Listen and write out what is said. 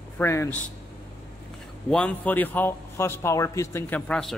Friends, 140 horsepower piston compressor.